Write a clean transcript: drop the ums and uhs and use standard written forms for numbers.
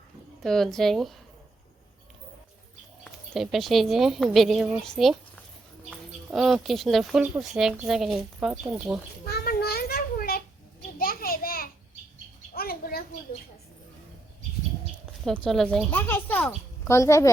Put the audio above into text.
তো যাই, তো এই পাশে এই যে বেরিয়ে পড়ছি। ও কি সুন্দর ফুল ফুটছে এক জায়গায় কতটি। আমার নয়নতার ফুল একটু দেখাইবে, অনেকগুলো ফুল উঠেছে। তো চলে যাই। দেখাইছো? কোন যাবে?